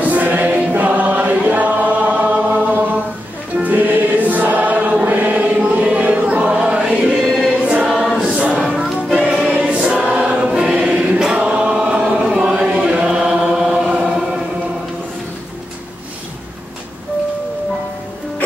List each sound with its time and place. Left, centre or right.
0.0 s choir: right
3.5 s music: right
5.0 s choir: right; by 8.2 s centre
8.3 s a sound: centre
8.6 s music: centre
9.1 s music: centre
9.5 s choir: centre
11.3 s chant: right